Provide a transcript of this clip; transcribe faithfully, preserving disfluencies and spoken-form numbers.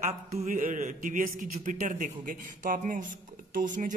आप T V S की Jupiter देखोगे तो आप में उस तो उसमें जो।